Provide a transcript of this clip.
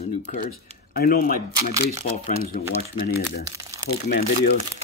The new cards. I know my baseball friends don't watch many of the Pokemon videos.